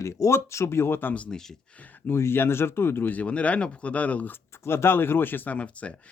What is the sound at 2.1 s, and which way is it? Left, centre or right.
Speech, left.